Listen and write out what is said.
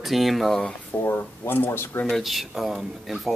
Team for one more scrimmage in fall.